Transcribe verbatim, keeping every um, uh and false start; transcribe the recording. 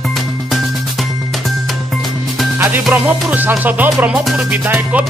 ଆଜି ବ୍ରହ୍ମପୁର ସାଂସଦ, ବ୍ରହ୍ମପୁର ବିଧାୟକ।